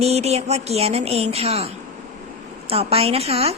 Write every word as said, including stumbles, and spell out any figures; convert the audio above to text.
นี่เรียกว่าเกียร์นั่นเองค่ะ ต่อไปนะคะ